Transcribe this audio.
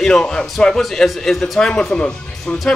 You know, so I was, as the time went from the time.